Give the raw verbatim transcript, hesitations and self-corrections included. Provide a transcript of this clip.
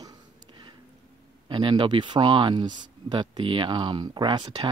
And then there'll be fronds that the um, grass attaches.